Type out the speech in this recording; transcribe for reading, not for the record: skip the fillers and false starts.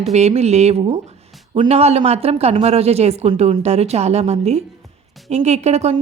ఏమీ లేవు. ఉన్న వాళ్ళు మాత్రం కనుమ రోజే చేసుకుంటూ ఉంటారు చాలామంది. ఇంక ఇక్కడ.